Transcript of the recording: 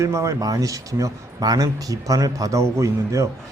실망을 많이 시키며 많은 비판을 받아오고 있는데요.